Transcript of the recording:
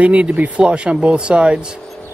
They need to be flush on both sides.